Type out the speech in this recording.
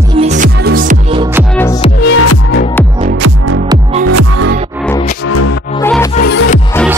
See me.